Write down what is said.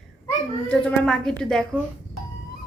তো তোমরা মাকে একটু দেখো।